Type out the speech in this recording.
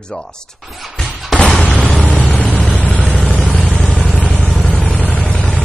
Exhaust.